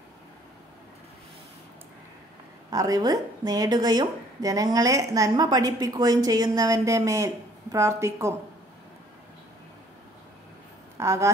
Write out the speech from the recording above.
അറിവ് നേടുകയും ജനങ്ങളെ നന്മ പഠിപ്പിക്കുകയും ചെയ്യുന്നവന്റെ മേൽ പ്രാർത്ഥിക്കും.